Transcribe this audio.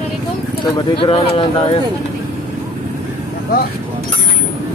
So, batidraw na lang tayo.